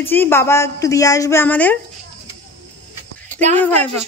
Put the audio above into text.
বাবা একটু দিয়ে আসবে আমাদের। তুমিও ভয় পাও।